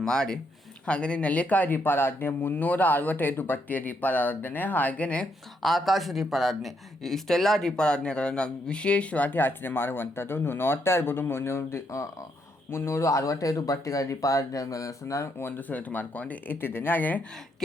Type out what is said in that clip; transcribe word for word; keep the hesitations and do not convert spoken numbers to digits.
ಮಾಡಿ. ಹಾಗೆಯೇ ನೆಲ್ಲಿಕಾಯಿ ದೀಪಾರಾಧನೆ, ಮುನ್ನೂರ ಅರವತ್ತೈದು ಬತ್ತಿಯ ದೀಪಾರಾಧನೆ, ಹಾಗೆಯೇ ಆಕಾಶ ದೀಪಾರಾಧನೆ, ಇಷ್ಟೆಲ್ಲ ದೀಪಾರಾಧನೆಗಳನ್ನು ವಿಶೇಷವಾಗಿ ಆಚರಣೆ ಮಾಡುವಂಥದ್ದು. ನೀವು ನೋಡ್ತಾ ಇರ್ಬೋದು, ಮುನ್ನೂರು ಮುನ್ನೂರು ಅರವತ್ತೈದು ಬತ್ತಿಗಳ ದೀಪಾರಾಧನೆಗಳನ್ನು ಸಹ ಒಂದು ಸೆಟ್ ಮಾಡ್ಕೊಂಡು ಇಟ್ಟಿದ್ದೇನೆ. ಹಾಗೆಯೇ.